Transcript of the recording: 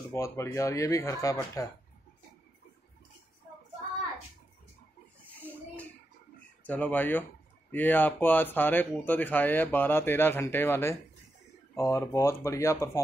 बहुत बढ़िया। और ये भी घर का पट्टा है। चलो भाइयों, ये आपको आज सारे कबूतर दिखाए हैं 12-13 घंटे वाले, और बहुत बढ़िया परफॉर्म।